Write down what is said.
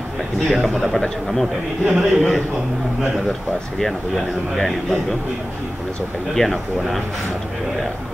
Lakini pia kama utapata changamoto, tunaweza tukawasiliana kujua ni namna gani ambavyo unaweza ukaingia na kuona matokeo yako.